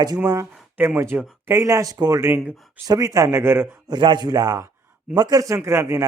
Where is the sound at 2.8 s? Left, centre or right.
Right.